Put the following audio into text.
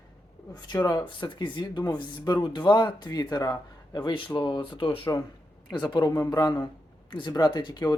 Вчора все-таки думав, зберу два твітера. Вийшло за те, що запоров мембрану, зібрати тільки.